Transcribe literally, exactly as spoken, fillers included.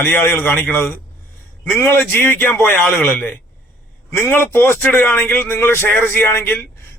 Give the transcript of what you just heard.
മലയാളികൾ കാണിക്കണത്? നിങ്ങൾ ജീവിക്കാൻ പോയ ആളുകളല്ലേ? നിങ്ങൾ പോസ്റ്റ് ഇടുകയാണെങ്കിൽ, നിങ്ങൾ ഷെയർ ചെയ്യുകയാണെങ്കിൽ.